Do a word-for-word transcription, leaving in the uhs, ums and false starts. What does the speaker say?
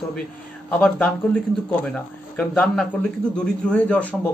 হবে। আবার দান করলে কিন্তু কমে না, কারণ দান না করলে কিন্তু দরিদ্র হয়ে যাওয়ার সম্ভব।